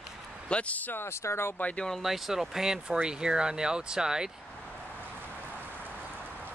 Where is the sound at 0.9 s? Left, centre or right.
Left.